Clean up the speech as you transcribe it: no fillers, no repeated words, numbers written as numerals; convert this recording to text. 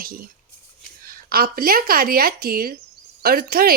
आपल्या कार्यातील अडथळे.